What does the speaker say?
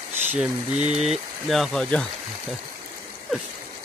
Şimdi ne yapacağım?